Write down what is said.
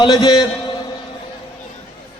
কলেজের।